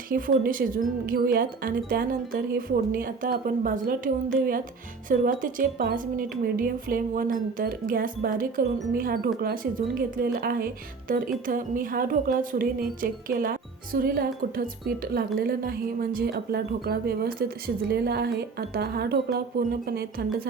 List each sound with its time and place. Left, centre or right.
0.1 s speech: right